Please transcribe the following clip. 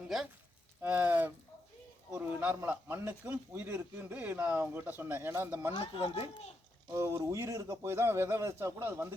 அங்கே ஒரு நார்மலாக மண்ணுக்கும் உயிர் இருக்குன்னு நான் உங்ககிட்ட சொன்னேன். ஏன்னா அந்த மண்ணுக்கு வந்து ஒரு உயிர் இருக்க போய் தான் விதை வச்சா கூட அது வந்து.